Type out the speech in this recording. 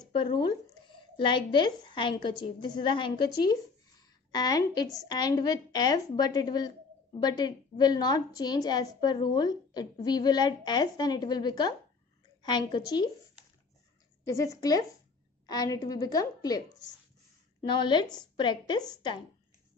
Per rule, like this handkerchief. This is a handkerchief and it's end with F, but it will not change as per rule. We will add S and it will become handkerchief. This is cliff and it will become cliffs. Now let's practice time.